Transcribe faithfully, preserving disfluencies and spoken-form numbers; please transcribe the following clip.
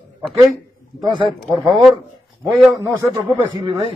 ¿Ok? Entonces, por favor, voy a, no se preocupe si